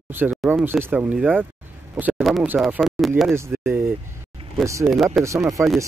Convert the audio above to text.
Observamos esta unidad, observamos a familiares de pues la persona fallecida.